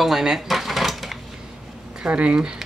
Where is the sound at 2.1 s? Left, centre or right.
Right.